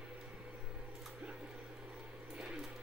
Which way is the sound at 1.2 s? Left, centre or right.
Centre.